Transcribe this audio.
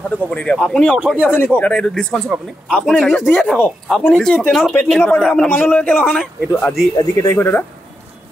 আপুনি অথৰিটি আছে নেকি কওক? আপুনি লিষ্ট দিয়ে থাকক। আপুনি কি তেনেহ'লে পেটলিঙৰ পাৰ্টি আপুনি মানুহলৈ কেলৈ অহা নাই? এইটো আজি কেই তাৰিখ হয় দাদা?